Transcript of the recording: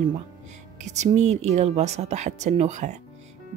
ما، كتميل إلى البساطة حتى النخاع.